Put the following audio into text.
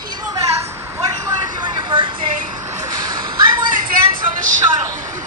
People have asked, what do you want to do on your birthday? I want to dance on the shuttle.